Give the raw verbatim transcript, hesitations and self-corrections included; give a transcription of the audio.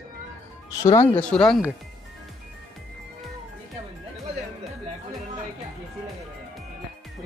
सुरंग सुरंग।